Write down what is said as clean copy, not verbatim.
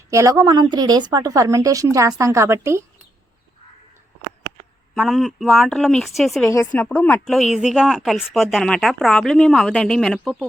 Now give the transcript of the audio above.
ఎలాగో మనం 3 డేస్ పాటు ఫర్మెంటేషన్ చేస్తాం కాబట్టి మనం వాటర్లో మిక్స్ చేసి వేసేసినప్పుడు మట్టిలో ఈజీగా కలిసిపోద్ది అనమాట. ప్రాబ్లం ఏం అవ్వదండి. మినపప్పు.